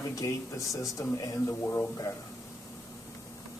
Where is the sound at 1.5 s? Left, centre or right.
Left.